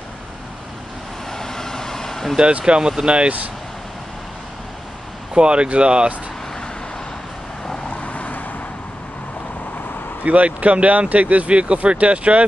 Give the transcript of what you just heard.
And does come with a nice quad exhaust. If you'd like to come down and take this vehicle for a test drive,